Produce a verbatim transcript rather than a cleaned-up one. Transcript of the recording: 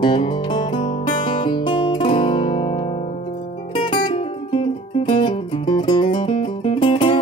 (no speech)